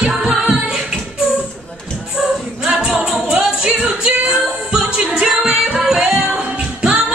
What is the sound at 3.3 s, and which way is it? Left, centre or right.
Music, centre.